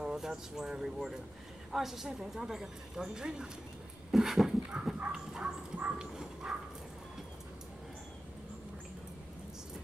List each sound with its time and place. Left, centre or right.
0.0 s a woman's voice: centre
4.1 s dog: centre
5.8 s horse: centre